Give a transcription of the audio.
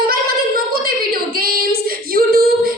मोबाईलमध्ये नको ते व्हिडिओ गेम्स, यूट्यूब.